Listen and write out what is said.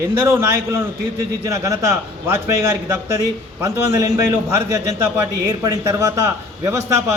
ఎందరో నాయకులను తీర్చిదిద్దిన ఘనత వాజ్పేయి గారికి దక్కుతుంది. 1980లో భారతీయ జనతా పార్టీ ఏర్పడిన తర్వాత వ్యవస్థాపక.